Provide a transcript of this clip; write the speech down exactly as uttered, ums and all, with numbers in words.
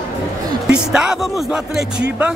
Estávamos no Atletiba.